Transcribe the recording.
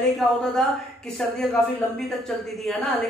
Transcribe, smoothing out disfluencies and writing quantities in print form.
क्या होता था कि सर्दियां काफी लंबी तक चलती थी, है ना।